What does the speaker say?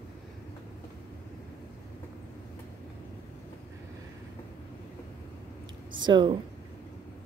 So.